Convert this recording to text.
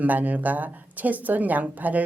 마늘과 채 썬 양파를.